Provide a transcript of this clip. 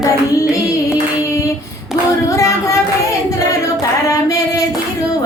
ಗುರು ರಾಘವೇಂದ್ರರು ಕರ ಮೆರೆದಿರುವ.